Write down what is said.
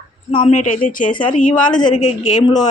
Nominate అయితే చేశారు. ఇవాళ జరిగే గేమ్లో.